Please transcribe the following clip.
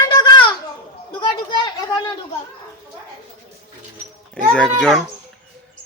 এই যে একজন।